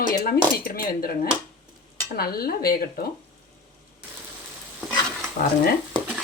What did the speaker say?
எல்லாமே சீக்கிரமே வெந்துடுங்க. நல்லா வேகட்டும். பாருங்கள்.